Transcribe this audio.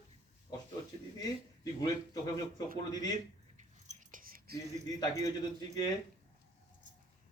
কষ্ট হচ্ছে দিদি, তুই ঘুরে চোখে চোখ চোখ করলো দিদির। দিদি দিদি তাকিয়ে হচ্ছে তোর দিকে।